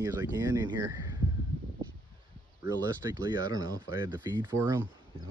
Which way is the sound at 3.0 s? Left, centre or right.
Centre.